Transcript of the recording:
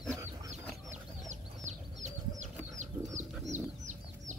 (no speech)